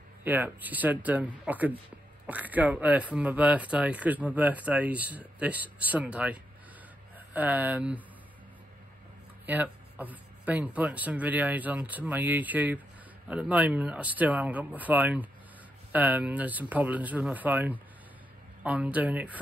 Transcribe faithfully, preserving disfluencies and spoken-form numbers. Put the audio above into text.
Yeah, she said um, I could I could go up there for my birthday, because my birthday's this Sunday. Um, yep, I've been putting some videos onto my YouTube. At the moment, I still haven't got my phone. Um, there's some problems with my phone. I'm doing it